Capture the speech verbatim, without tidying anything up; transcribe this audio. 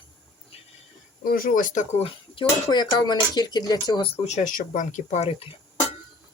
Ложу ось таку тёрку, яка в мене тільки для цього случая, щоб банки парити.